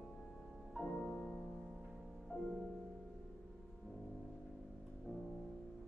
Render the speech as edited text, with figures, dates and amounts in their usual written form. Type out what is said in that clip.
(no speech)